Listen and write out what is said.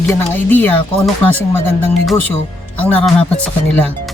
Bigyan ng idea kung anong klaseng magandang negosyo ang nararapat sa kanila.